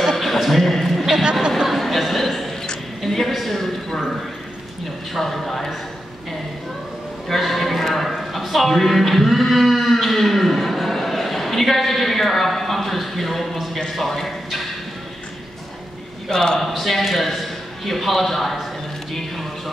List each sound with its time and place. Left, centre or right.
0.2 s a sound: centre
5.2 s a man's voice: centre
7.2 s a sound: centre
13.9 s a man's voice: centre
16.3 s a man's voice: left
16.5 s a man's voice: centre